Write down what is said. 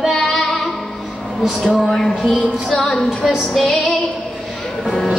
Back. The storm keeps on twisting.